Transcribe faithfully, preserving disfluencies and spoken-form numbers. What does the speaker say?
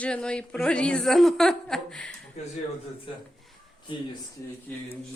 І прорізано. Покажи от це київський, який він.